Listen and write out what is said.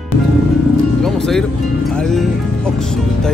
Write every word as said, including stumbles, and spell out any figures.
Vamos a ir al Oxxo que está